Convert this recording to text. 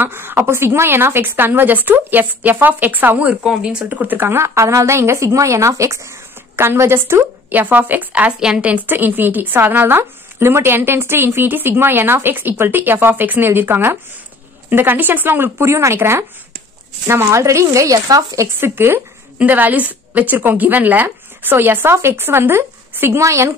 அப்போ sigma n of x converges to f of x ஆவும் இருக்கும் அப்படின்னு சொல்லிட்டு கொடுத்துருக்காங்க. அதனால தான் இங்க sigma n of x converges to f of x as n tends to infinity. So அதனால தான் limit n tends to infinity sigma n of x equal to f of x னு எழுதியிருக்காங்க. இந்த கண்டிஷன்ஸ்லாம் உங்களுக்கு புரியும்னு நினைக்கிறேன். நம்ம ஆல்ரெடி இங்க s of x க்கு இந்த வேல்யூஸ் வச்சிருக்கோம் கிவன்ல. So s of x வந்து சிக்மா n.